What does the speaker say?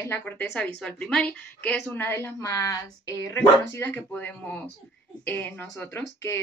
Es la corteza visual primaria, que es una de las más reconocidas que podemos nosotros, que